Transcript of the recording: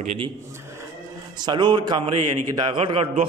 کې دي. څلور کمرې، یعنی کې دا غټ غټ دوه.